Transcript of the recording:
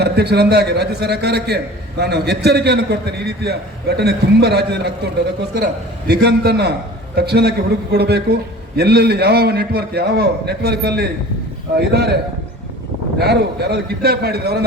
ಅಧ್ಯಕ್ಷರಂದಾಗಿ ರಾಜ್ಯ ಸರ್ಕಾರಕ್ಕೆ ನಾನು ಎಚ್ಚರಿಕೆಯನ್ನು ಕೊಡ್ತೇನೆ. ಈ ರೀತಿಯ ಘಟನೆ ತುಂಬಾ ರಾಜ್ಯದಲ್ಲಿ ಆಗ್ತಾ ಉಂಟು. ಅದಕ್ಕೋಸ್ಕರ ದಿಗಂತನ ತಕ್ಷಣಕ್ಕೆ ಹುಡುಕಿ ಕೊಡಬೇಕು. ಎಲ್ಲೆಲ್ಲಿ ಯಾವ ನೆಟ್ವರ್ಕ್, ಯಾವ ನೆಟ್ವರ್ಕ್ ಅಲ್ಲಿ ಇದ್ದಾರೆ, ಯಾರಾದ್ರು ಕಿಡ್ನಾಪ್ ಮಾಡಿದ್ರೆ ಅವರನ್ನು.